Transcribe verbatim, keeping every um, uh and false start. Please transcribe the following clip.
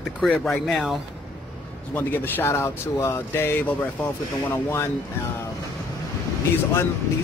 The crib right now. Just wanted to give a shout out to uh, Dave over at Phone Flipping one oh one. Uh, these un these.